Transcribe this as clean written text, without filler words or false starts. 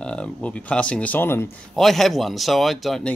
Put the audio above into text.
We'll be passing this on, and I have one, so I don't need